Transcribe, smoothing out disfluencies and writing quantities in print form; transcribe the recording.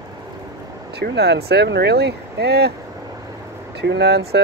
297, really? Yeah. 297.